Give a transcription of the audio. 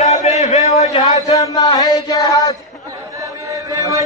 في وجهة ما هي جهة.